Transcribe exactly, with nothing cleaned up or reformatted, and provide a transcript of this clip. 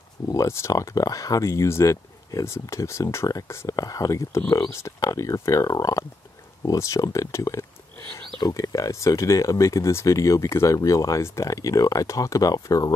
Let's talk about how to use it and some tips and tricks about how to get the most out of your ferro rod. Let's jump into it. Okay guys, so today I'm making this video because I realized that, you know, I talk about ferro